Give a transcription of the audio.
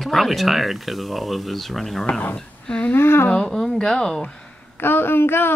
Probably tired because of all of his running around. I know. Go, go. Go, go.